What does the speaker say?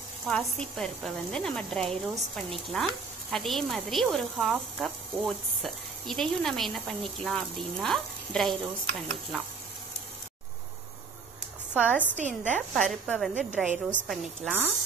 பாசிப்பருப்பை வந்து நம்ம ட்ரை ரோஸ்ட் பண்ணிக்கலாம். அதே மாதிரி ஒரு half cup oats, இதையும் நம்ம என்ன பண்ணிக்கலாம் அப்படின்னா ட்ரை ரோஸ்ட் பண்ணிக்கலாம். ஃபர்ஸ்ட் இந்த பருப்பை வந்து ட்ரை ரோஸ்ட் பண்ணிக்கலாம்.